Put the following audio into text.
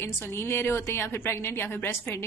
Insulin ले रहे होते हैं या फिर प्रेग्नेंट या फिर ब्रेस्ट फीडिंग।